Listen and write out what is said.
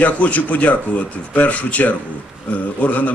Я хочу подякувати в першу чергу органам.